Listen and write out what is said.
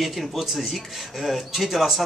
Prieteni, pot să zic, cei de la sat.